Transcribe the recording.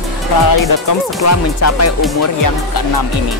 Ralali.com setelah mencapai umur yang ke-6 ini.